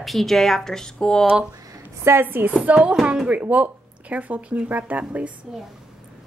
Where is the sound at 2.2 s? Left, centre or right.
Right.